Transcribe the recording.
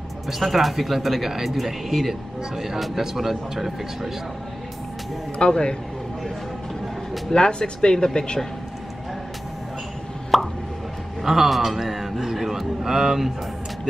Basta traffic lang talaga. I hate it. So yeah, that's what I'd try to fix first. Okay. Last, explain the picture. Oh man, this is a good one.